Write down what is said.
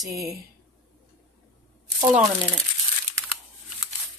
See. Hold on a minute.